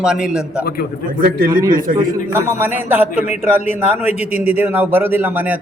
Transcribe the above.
ಅನಿಲ್ ಅಂತ. ಎಕ್ಸಾಕ್ಟ್ ಎಲ್ಲಿ ಪ್ಲೇಸ್ ಆಗಿದೆ? ನಮ್ಮ ಮನೆಯಿಂದ 10 ಮೀಟರ್. ಅಲ್ಲಿ ನಾನ್ ವೆಜ್ ತಿಂದಿದ್ದೇವೆ, ನಾವು ಬರೋದಿಲ್ಲ ಮನೆ.